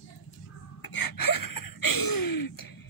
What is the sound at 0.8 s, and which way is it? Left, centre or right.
Gasp, left.